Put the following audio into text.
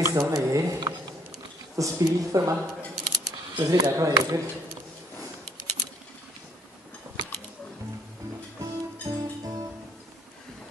Christian Meyer så spill for meg. Det tror ikke jeg klarer i kveld.